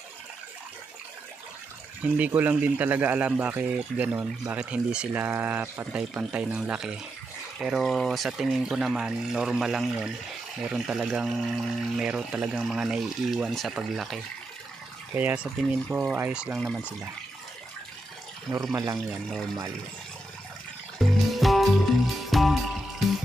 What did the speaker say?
Hindi ko lang din talaga alam bakit ganon, bakit hindi sila pantay-pantay ng laki. Pero sa tingin ko naman, normal lang yon. Meron talagang mga naiiwan sa paglaki. Kaya sa tingin ko ayos lang naman sila. Normal lang yan, normal.